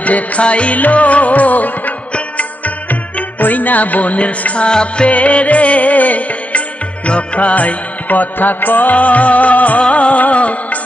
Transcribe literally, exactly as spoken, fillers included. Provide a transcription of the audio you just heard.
যে খাইল ওই না বনের সাপে রে, লখাই কথা ক।